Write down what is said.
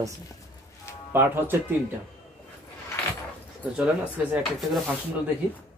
আছে। পার্ট হচ্ছে তিনটা। তো চলেন আজকে যে একটা একটা করে ফাংশনগুলো দেখি।